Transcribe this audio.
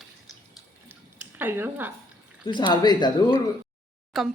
খাইও না। তুই ছাড়বে এটা দূর।